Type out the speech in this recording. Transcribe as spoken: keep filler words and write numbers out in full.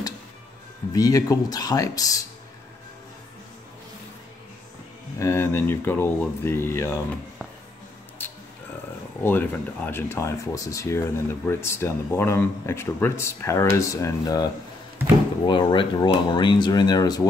Vehicle types. And then you've got all of the um, uh, all the different Argentine forces here, and then the Brits down the bottom, extra Brits, Paras, and uh, the Royal the Royal Marines are in there as well.